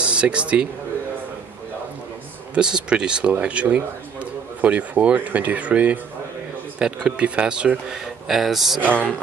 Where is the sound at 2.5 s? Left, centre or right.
Centre.